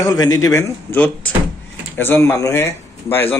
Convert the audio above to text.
হ'ল vanity when, য'ত এজন মানুহে বা এজন।